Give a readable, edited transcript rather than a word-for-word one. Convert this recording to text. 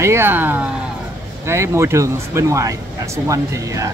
Cái môi trường bên ngoài xung quanh thì.